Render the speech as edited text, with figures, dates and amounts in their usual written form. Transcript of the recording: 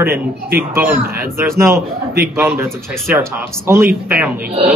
In big bone beds. There's no big bone beds of Triceratops, only family groups.